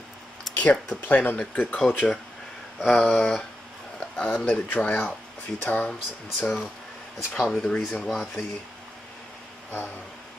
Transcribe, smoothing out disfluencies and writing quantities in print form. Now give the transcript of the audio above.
Kept the plant under good culture. I let it dry out a few times, and so that's probably the reason why the